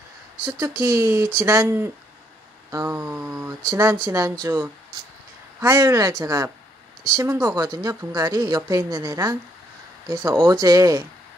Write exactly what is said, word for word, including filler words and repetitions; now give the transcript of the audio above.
스투키 지난 어 지난 지난주 화요일날 제가 심은 거거든요. 분갈이 옆에 있는 애랑. 그래서 어제.